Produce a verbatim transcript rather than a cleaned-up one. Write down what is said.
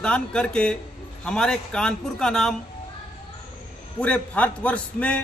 दान करके हमारे कानपुर का नाम पूरे भारतवर्ष में।